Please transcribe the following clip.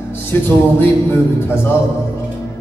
ستونی مرتضادیر.